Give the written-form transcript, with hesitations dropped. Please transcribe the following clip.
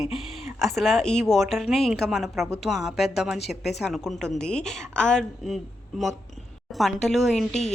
అసలు ఈ వాటర్నే ఇంకా మన ప్రభుత్వం ఆపేద్దామని చెప్పేసి అనుకుంటుంది. పంటలు ఏంటి?